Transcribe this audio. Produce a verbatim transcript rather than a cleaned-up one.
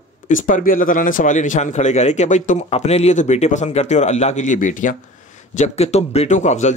इस पर भी अल्लाह ताला ने सवालिया निशान खड़े करे कि भाई तुम अपने लिए तो बेटे पसंद करते हो और अल्लाह के लिए बेटियाँ, जबकि तुम बेटों को अफजल।